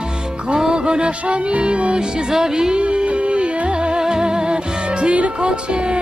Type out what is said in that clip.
Kogo nasza miłość zabije, tylko ciebie.